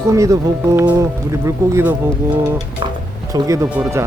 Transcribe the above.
꾸미도 보고 우리 물고기도 보고 조개도 보자.